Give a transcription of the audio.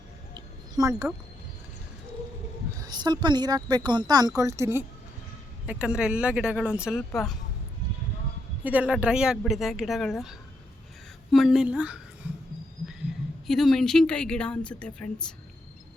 ಮಗ್ಗು ಸ್ವಲ್ಪ ನೀರು ಹಾಕಬೇಕು ಅಂತ ಅಂದ್ಕೊಳ್ತೀನಿ, ಯಾಕಂದರೆ ಎಲ್ಲ ಗಿಡಗಳು ಒಂದು ಸ್ವಲ್ಪ ಇದೆಲ್ಲ ಡ್ರೈ ಆಗಿಬಿಟ್ಟಿದೆ ಗಿಡಗಳು, ಮಣ್ಣೆಲ್ಲ. ಇದು ಮೆಣಸಿನ್ಕಾಯಿ ಗಿಡ ಅನಿಸುತ್ತೆ ಫ್ರೆಂಡ್ಸ್.